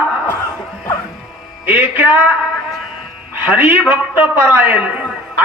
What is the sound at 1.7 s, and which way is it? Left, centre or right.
Music, right.